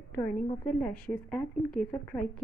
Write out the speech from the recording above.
Turning of the lashes as in case of trichiasis.